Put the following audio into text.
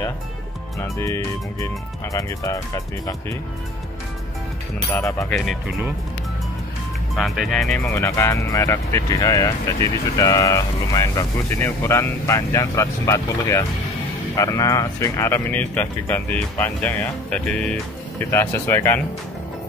Ya. Nanti mungkin akan kita ganti lagi. Sementara pakai ini dulu. Rantainya ini menggunakan merek TDH ya. Jadi ini sudah lumayan bagus. Ini ukuran panjang 140 ya. Karena swing arm ini sudah diganti panjang ya, jadi kita sesuaikan.